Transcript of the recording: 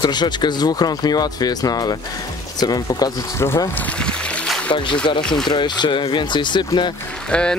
Troszeczkę z dwóch rąk mi łatwiej jest, no ale chcę wam pokazać trochę. Także zaraz im trochę jeszcze więcej sypnę.